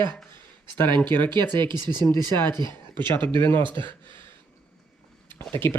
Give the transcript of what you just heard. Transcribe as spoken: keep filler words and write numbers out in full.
Старенькі роки, це якісь вісімдесяті, початок дев'яностих. Такі.